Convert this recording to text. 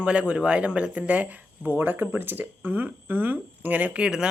പോലെ ഗുരുവായൂരമ്പലത്തിന്റെ ബോർഡൊക്കെ പിടിച്ചിട്ട് ഇങ്ങനെയൊക്കെ ഇടുന്ന.